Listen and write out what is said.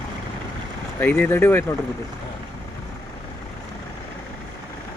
5-5 ಅಡಿ ಹೋಯ್ತು ನೋಡ್ರಿ ಬುದ್ಧಿ.